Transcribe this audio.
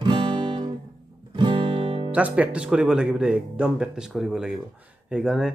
Just practice কৰিব লাগিব দেই, একদম প্ৰেক্টিচ কৰিব লাগিব। সেইকাৰণে।